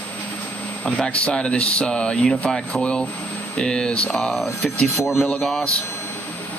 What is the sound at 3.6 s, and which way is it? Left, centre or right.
Speech, centre.